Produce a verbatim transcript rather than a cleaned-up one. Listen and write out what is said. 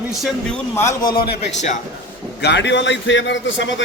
Commission देऊन माल बोलावण्यापेक्षा गाडीवाला इथे येणार तर समाधान.